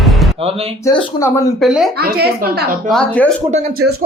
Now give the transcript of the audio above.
ఎవరిని? చేసుకున్నామా నేను పెళ్ళి? చేసుకుంటాం. చేసుకుంటాం కానీ చేసుకో.